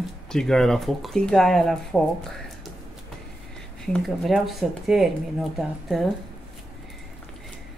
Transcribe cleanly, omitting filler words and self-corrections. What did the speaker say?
Tiga aia la foc. Tiga aia la foc, fiindcă vreau să termin odată.